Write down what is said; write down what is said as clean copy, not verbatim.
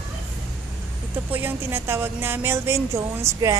Ito po yung tinatawag na Melvin Jones Grand.